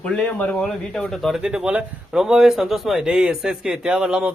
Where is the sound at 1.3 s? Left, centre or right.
Centre.